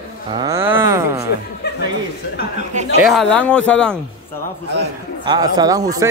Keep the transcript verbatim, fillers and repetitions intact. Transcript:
Ah. ¿Es Adán o Sadán? Saddam Hussein. Ah, Saddam Hussein.